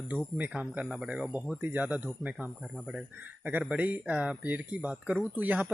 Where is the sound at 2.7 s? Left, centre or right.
Centre.